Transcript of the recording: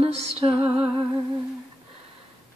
A star.